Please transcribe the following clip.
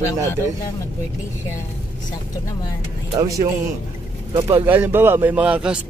Natin. Araw lang, nag-birthday siya. Sakto naman. Tapos yung kapag halimbawa may mga cash.